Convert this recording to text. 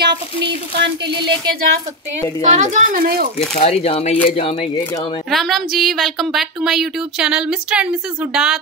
आप अपनी दुकान के लिए लेके जा सकते हैं। सारा जाम है ना यो? ये सारी जाम है, ये जाम है, ये जाम है। Ram Ram ji, welcome back to my YouTube channel Mr and Mrs Hooda.